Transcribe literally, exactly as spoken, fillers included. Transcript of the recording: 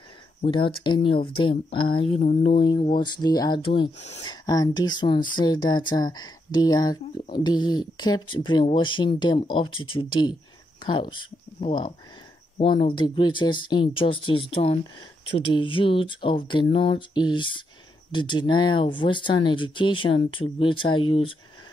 Without any of them, uh, you know, knowing what they are doing. And this one said that uh, they are they kept brainwashing them up to today. Cows. Wow. One of the greatest injustice done to the youth of the North is the denial of Western education to greater youth.